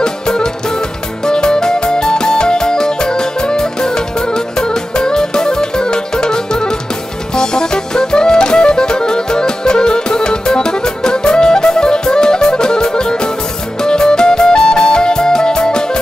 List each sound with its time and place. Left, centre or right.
0.0 s music: centre